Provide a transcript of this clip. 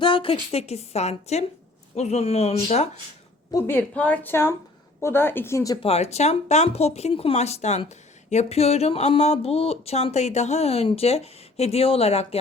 Da 48 santim uzunluğunda. Bu bir parçam. Bu da ikinci parçam. Ben poplin kumaştan yapıyorum ama bu çantayı daha önce hediye olarak